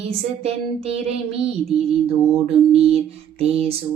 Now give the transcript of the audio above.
வீசு தென்திரை மீதிரிந்தோடும் நீர் தேசு.